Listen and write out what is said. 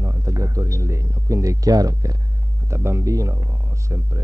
No? Intagliatori in legno. Quindi è chiaro che da bambino ho sempre